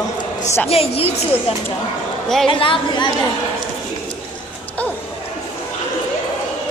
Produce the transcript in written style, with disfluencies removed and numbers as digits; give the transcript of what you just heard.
So. Yeah, you two are gonna go. Yeah, and I'll be right back. Oh.